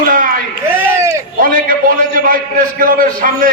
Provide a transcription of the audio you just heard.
নাই। অনেকে বলে যে ভাই প্রেস ক্লাবের সামনে।